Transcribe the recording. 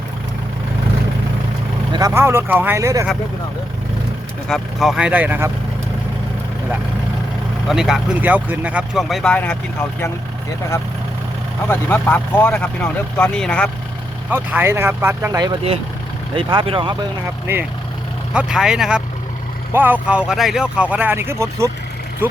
นะครับ เฮารถเข้าไฮ่เลยเด้อครับเด้อพี่น้องเด้อ นะครับ เข้าไฮ่ได้นะครับ นี่แหละ ตอนนี้กะเพิ่งเที่ยวขึ้นนะครับ ช่วงบ่ายๆ นะครับ กินข้าวเที่ยงเสร็จนะครับ เฮาก็สิมาปรับคอนะครับ พี่น้องเด้อ ตอนนี้นะครับ เฮาไถนะครับ ปรับจังไดบัดนี้ เดี๋ยวพาพี่น้องเฮาเบิ่งนะครับ นี่ เฮาไถนะครับ บ่เอาเข้าก็ได้ หรือเอาเข้าก็ได้ อันนี้คือผมสุบ